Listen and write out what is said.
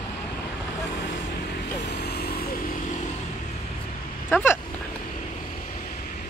점프!